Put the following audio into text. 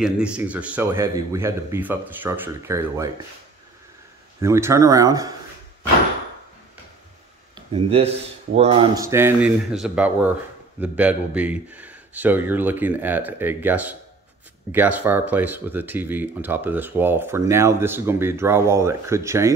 And these things are so heavy, we had to beef up the structure to carry the weight. And then we turn around, and this, where I'm standing, is about where the bed will be. So you're looking at a gas fireplace with a TV on top of this wall. For now, this is going to be a drywall that could change.